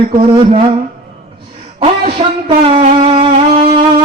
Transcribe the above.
করো না। ও সন্তান।